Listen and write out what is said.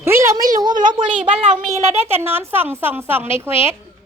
เฮ้ยเราไม่รู้ว่าลพบุรีบ้านเรามีเราได้แต่นอนส่องส่องส่องในเควส